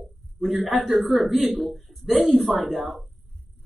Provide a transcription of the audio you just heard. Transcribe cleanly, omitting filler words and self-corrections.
When you're at their current vehicle, then you find out.